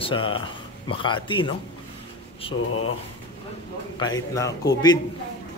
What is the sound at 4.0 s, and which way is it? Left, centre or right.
A man's voice, centre.